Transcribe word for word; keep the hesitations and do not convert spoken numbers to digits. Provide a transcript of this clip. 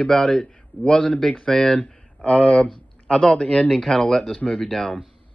About it. Wasn't a big fan. Uh, I thought the ending kind of let this movie down.